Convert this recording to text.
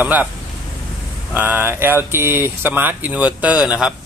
ำหรับLG Smart Inverter นะครับ